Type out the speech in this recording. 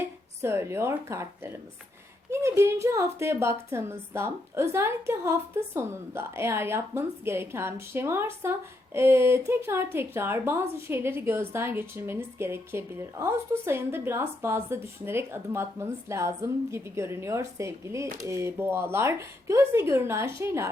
Söylüyor kartlarımız. Yine birinci haftaya baktığımızda özellikle hafta sonunda eğer yapmanız gereken bir şey varsa tekrar tekrar bazı şeyleri gözden geçirmeniz gerekebilir. Ağustos ayında biraz fazla düşünerek adım atmanız lazım gibi görünüyor sevgili boğalar. Gözle görünen şeyler.